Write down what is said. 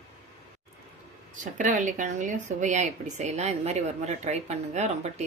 சக்கரவள்ளி கிழங்குலையும் சுவையாக எப்படி செய்யலாம், இது மாதிரி ஒரு முறை ட்ரை பண்ணுங்கள். ரொம்ப.